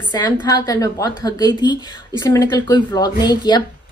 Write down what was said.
Exam था, कल मैं बहुत थक गई थी, इसलिए मैंने कल कोई व्लॉग नहीं किया।